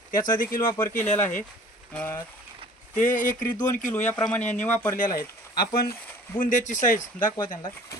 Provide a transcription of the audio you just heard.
त्याचा देखील वापर केलेला आहे. ते एकरी 2 किलो याप्रमाणे यांनी वापरलेला आहे. आपण बुंद्याची साईज दाखवा त्यांना.